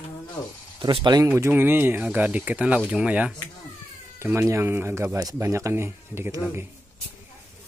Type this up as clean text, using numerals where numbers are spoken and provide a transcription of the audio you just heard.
Terus paling ujung ini agak dikitan lah ujung mah ya. Cuman yang agak banyakan nih sedikit lagi.